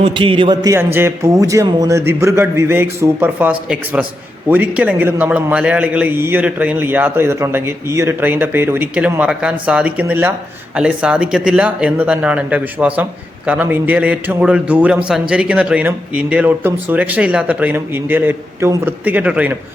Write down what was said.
12503 Dibrugarh Vivek super fast express. ഒരിക്കലെങ്കിലും നമ്മൾ മലയാളികൾ ഈ ഒരു ട്രെയിനിൽ യാത്ര ചെയ്തിട്ടുണ്ടെങ്കിൽ ഈ ഒരു ട്രെയിനിന്റെ പേര് ഒരിക്കലും മറക്കാൻ സാധിക്കുന്നില്ല, അല്ലെങ്കിൽ സാധിക്കത്തില്ല എന്ന് തന്നെയാണ് എന്റെ വിശ്വാസം. കാരണം ഇന്ത്യയിൽ ഏറ്റവും കൂടുതൽ ദൂരം സഞ്ചരിക്കുന്ന ട്രെയിനും ഇന്ത്യയിൽ ഒട്ടും സുരക്ഷയില്ലാത്ത ട്രെയിനും ഇന്ത്യയിലെ ഏറ്റവും വൃത്തികെട്ട ട്രെയിനും.